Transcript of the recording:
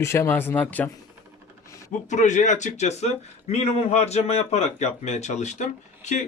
Şemasını atacağım. Bu projeyi açıkçası minimum harcama yaparak yapmaya çalıştım ki.